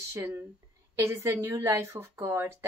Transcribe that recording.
It is the new life of God.